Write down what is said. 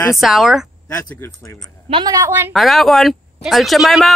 And sour. That's a good flavor to have. Mama got one. I got one. It's in my mouth.